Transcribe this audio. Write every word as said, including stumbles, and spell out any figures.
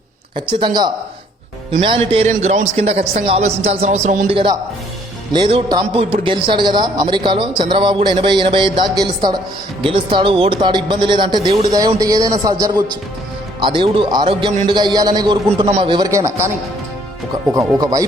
ఖచ్చితంగా humanitarian grounds కింద ఖచ్చితంగా ఆలోచించాల్సిన అవసరం ఉంది కదా. లేదు, ట్రంప్ ఇప్పుడు గెలిచాడు కదా అమెరికాలో, చంద్రబాబు కూడా ఎనభై ఎనభై ఐదు దాకా గెలుస్తాడు గెలుస్తాడు ఓడుతాడు, ఇబ్బంది లేదంటే దేవుడి దయ ఉంటే ఏదైనా స- జరగవచ్చు. ఆ దేవుడు ఆరోగ్యం నిండుగా ఇయ్యాలని కోరుకుంటున్నాం ఎవరికైనా. కానీ ఒక ఒక ఒక వైపు.